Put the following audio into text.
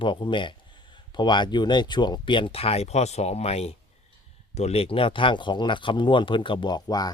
พ่อคุณแม่ เพราะว่าอยู่ในช่วงเปลี่ยนถ่าย พ.ศ. ใหม่ ตัวเลขแนวทางของนักคำนวณเพิ่นก็บอกว่า